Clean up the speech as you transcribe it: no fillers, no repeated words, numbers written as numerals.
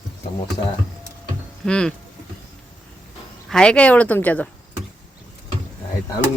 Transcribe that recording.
समोसा. आहे का एवढं तुमच्याजवळ? आहे, आणून.